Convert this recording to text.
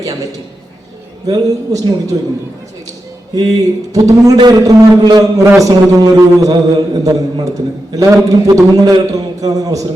പറ്റും. വേറെ ക്വസ്റ്റ്യൻ കൂടി ചോദിക്കുന്നുണ്ട്. ഈ പുതുമുഖ ഡയറക്ടർമാർക്കുള്ള ഒരു അവസരം കൊടുക്കുന്ന ഒരു സാധ്യത എന്താണ് മാഡത്തിന്? എല്ലാവർക്കും പുതുമുഖ ഡയറക്ടർമാർക്കാണ് അവസരം.